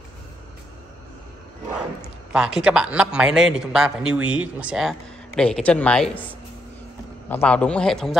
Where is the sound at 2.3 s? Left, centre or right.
Centre.